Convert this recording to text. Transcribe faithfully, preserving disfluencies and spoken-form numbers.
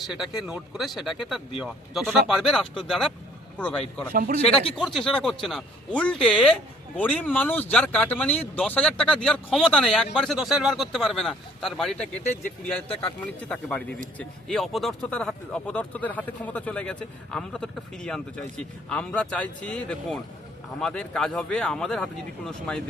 সেটাকে নোট করে সেটাকে তার দেওয়া, যতটা পারবে রাষ্ট্র দ্বারা প্রোভাইড করা। সেটা কি করছে? সেটা করছে না। উল্টে গরিব মানুষ যার কাটমানি দশ হাজার টাকা দেওয়ার ক্ষমতা নেই, একবার সে দশ হাজার বার করতে পারবে না, তার বাড়িটা কেটে যে কুড়ি হাজার টাকা কাটমানি নিচ্ছে তাকে বাড়ি দিয়ে দিচ্ছে। এই অপদার্থতার হাতে, অপদার্থদের হাতে ক্ষমতা চলে গেছে। আমরা তো এটাকে ফিরিয়ে আনতে চাইছি। আমরা চাইছি, দেখুন, আমাদের কাজ হবে, আমাদের হাতে যদি কোনো সময়।